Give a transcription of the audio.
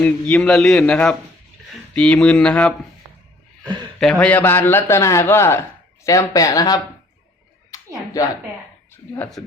ยิ้มละลื่นนะครับ ตีมึนนะครับ แต่พยาบาลรัตนาก็แซมแปะนะครับ อย่าง สุดยอด แปะ สุดยอดสุด